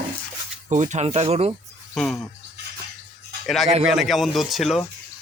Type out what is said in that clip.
খুবই ঠান্ডা গরু। এর আগের বিয়ানে কেমন দুধ ছিল?